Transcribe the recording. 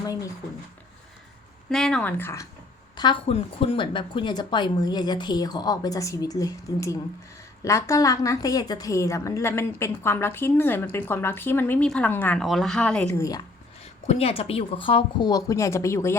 ไม่มีคุณ แน่นอนค่ะ ถ้าคุณเหมือนแบบคุณอยากจะปล่อยมืออยากจะเทเขาออกไปจากชีวิตเลย จริงๆ รักก็รักนะแต่อยากจะเทแล้วมันเป็นความรักที่เหนื่อยมันเป็นความรักที่มันไม่มีพลังงานออร่าอะไรเลยอะคุณอยากจะไปอยู่กับครอบครัว คุณอยากจะไปอยู่กับ